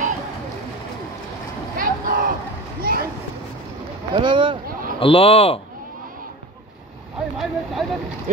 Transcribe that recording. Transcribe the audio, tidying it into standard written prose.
لا لا لا. الله.